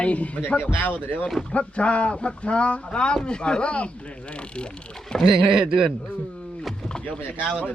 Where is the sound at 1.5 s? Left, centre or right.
Left.